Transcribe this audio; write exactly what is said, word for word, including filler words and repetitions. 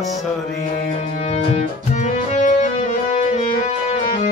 ସରି।